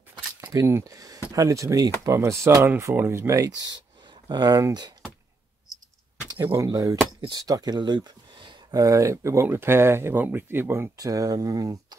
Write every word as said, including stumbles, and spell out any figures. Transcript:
Been handed to me by my son for one of his mates, and it won't load. It's stuck in a loop. Uh, it won't repair. It won't. It won't. Um,